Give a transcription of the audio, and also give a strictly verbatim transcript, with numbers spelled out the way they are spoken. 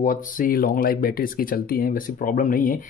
बहुत सी long life battery इसकी चलती है, वैसे प्रॉब्लम नहीं है।